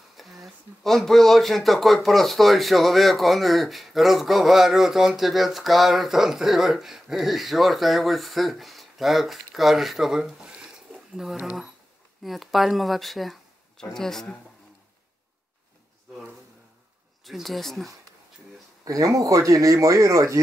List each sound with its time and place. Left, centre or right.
0.2 s speech: centre
12.2 s speech: centre
17.2 s speech: centre
18.9 s speech: right